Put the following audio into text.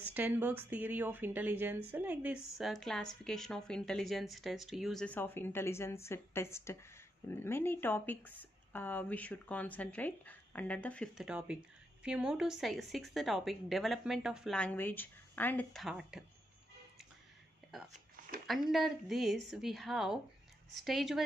Sternberg's theory of intelligence, like this classification of intelligence test, uses of intelligence test. Many topics we should concentrate under the fifth topic. If you move to sixth topic, development of language and thought. Under this we have stage wise.